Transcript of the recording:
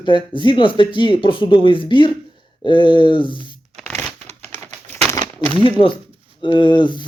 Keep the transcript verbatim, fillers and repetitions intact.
Згідно статті про судовий збір, е, з- згідно е, з